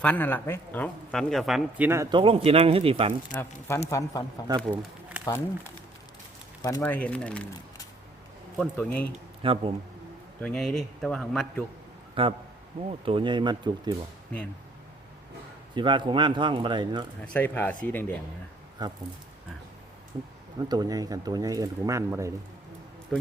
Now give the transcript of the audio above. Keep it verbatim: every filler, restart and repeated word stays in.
ฝันนั่นล่ะไป เอาฝันกับฝันจีนะตกลงจีนั่งให้สิฝัน อ่าฝันฝันฝันฝัน ครับผม ฝัน ฝันว่าเห็นนั่นคนตัวใหญ่ ครับผม ตัวใหญ่ดิแต่ว่าหังมัดจุก ครับโอ้ตัวใหญ่มัดจุกติบ่ แม่น สิว่ากุมารทองบ่ได้เนาะ ใส่ผ้าสีแดงๆนะ ครับผม อ่า มันมันตัวใหญ่กันตัวใหญ่เอิ้นกุมารบ่ได้เด้ ตัว